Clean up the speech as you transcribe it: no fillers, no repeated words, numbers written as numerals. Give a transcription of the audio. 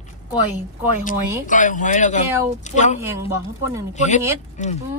ก้อยหอย ก้อยหอยแล้วก็ แจ่วป่นแห้งบ่ ป่นหยังนี่ ป่นเห็ด